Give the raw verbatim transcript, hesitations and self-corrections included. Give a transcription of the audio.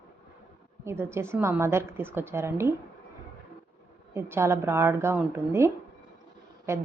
ఇది వచ్చేసి మా మదర్కి తీసుకొచ్చారండి. ఇది చాలా బ్రాడ్గా ఉంటుంది. పెద్ద.